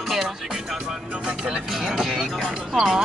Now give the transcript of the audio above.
Yra. Tai televizinkai reikia. O.